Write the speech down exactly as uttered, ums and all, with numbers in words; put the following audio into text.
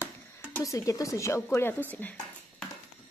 Tôi xử chế tôi xử cho cô là tôi xử này.